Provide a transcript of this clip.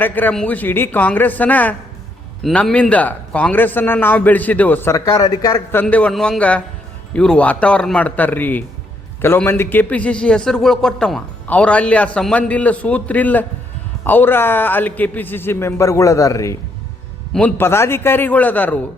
ಕಾರ್ಯಕ್ರಮ ಮುಗಿಸಿ ಇಡೀ ಕಾಂಗ್ರೆಸ್ಸನ್ನ ನಮ್ಮಿಂದ ಕಾಂಗ್ರೆಸ್ಸನ್ನು ನಾವು ಬೆಳೆಸಿದೆವು, ಸರ್ಕಾರ ಅಧಿಕಾರಕ್ಕೆ ತಂದೆವು ಅನ್ನುವಂಗೆ ಇವರು ವಾತಾವರಣ ಮಾಡ್ತಾರ್ರಿ. ಕೆಲವು ಮಂದಿ KPCC ಹೆಸರುಗಳು ಕೊಟ್ಟವ, ಅವ್ರು ಅಲ್ಲಿ ಆ ಸಂಬಂಧ ಇಲ್ಲ, ಸೂತ್ರ ಇಲ್ಲ, ಅವ್ರ ಅಲ್ಲಿ KPCC ಮೆಂಬರ್ಗಳು ಅದಾರ್ರಿ, ಮುಂದೆ ಪದಾಧಿಕಾರಿಗಳು ಅದಾರು.